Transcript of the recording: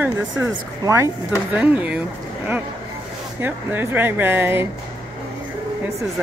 This is quite the venue. Oh, yep, there's RaeRae. This is